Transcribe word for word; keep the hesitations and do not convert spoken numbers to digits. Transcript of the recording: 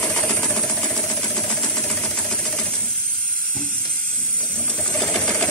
(no speech)